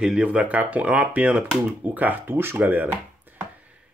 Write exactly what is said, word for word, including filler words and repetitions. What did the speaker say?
Relevo da Capcom é uma pena, porque o, o cartucho, galera,